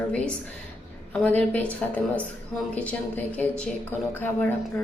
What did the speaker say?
Service. আমাদের page Fatema's home kitchen থেকে যে কোনো খাবার আপনারা।